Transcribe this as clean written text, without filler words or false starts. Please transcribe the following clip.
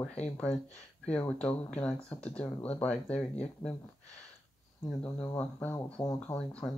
Hate and fear with those who cannot accept the difference, led by Xavier, the X-Men, the Rock Bound with former colleague friend.